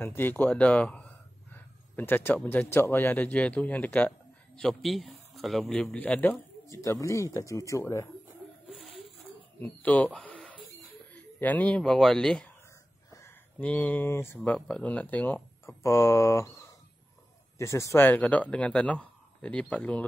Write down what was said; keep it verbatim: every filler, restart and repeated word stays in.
Nanti aku ada pencacak-pencacak yang ada jual tu yang dekat Shopee. Kalau boleh beli ada, kita beli, kita cucuk dah. Untuk yang ni baru alih. Ni sebab Pak Long nak tengok apa dia sesuai ke tak dengan tanah. Jadi Pak Long